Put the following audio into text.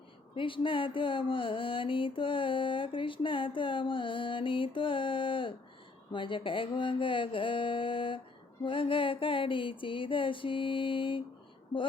कृष्णा त्व म्हणितो, कृष्णा त्व म्हणितो, माझ्या काय गोंग ग गोंग काडीची दशी.